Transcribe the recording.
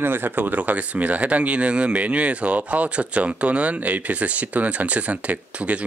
기능을 살펴보도록 하겠습니다. 해당 기능은 메뉴에서 파워 초점 또는 APS-C 또는 전체 선택 두 개.